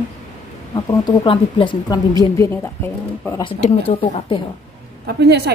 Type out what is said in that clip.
Aku urung tuku klambi blas, klambi biyen-biyen ya tak gawe kok ora sedeng mecutu kabeh kok. Tapi nek.